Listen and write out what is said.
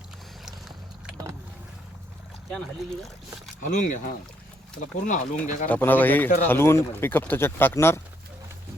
हलवून घ्या. हा, त्याला पूर्ण हलवून घ्या, कारण आपण आता हे हलवून पिकअप त्याच्यात टाकणार.